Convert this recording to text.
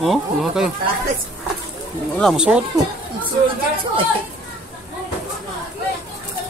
Oh, wala kayo. Wala, masuot ko.